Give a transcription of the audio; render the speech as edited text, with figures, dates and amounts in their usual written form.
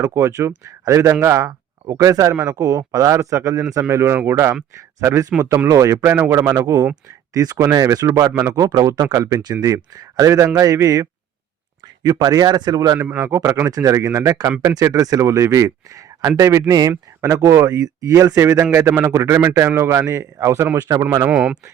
వాడుకోవచ్చు. అదేవిధంగా ఒకేసారి మనకు 16 సకల జన సమ్మెలను కూడా సర్వీస్ మొత్తంలో ఎప్పుడైనా కూడా మనకు తీసుకునే వెసులుబాటు మనకు ప్రభుత్వం కల్పించింది. అదేవిధంగా ఇవి పరిహార సెలవులు అని మనకు ప్రకటించడం జరిగింది. అంటే కంపెన్సేటరీ సెలవులు ఇవి. అంటే వీటిని మనకు ఈఎల్స్ ఏ విధంగా అయితే మనకు రిటైర్మెంట్ టైంలో కానీ అవసరం వచ్చినప్పుడు మనము